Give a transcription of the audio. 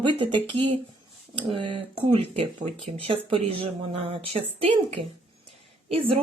Робити такі кульки потім. Зараз поріжемо на частинки і зробимо.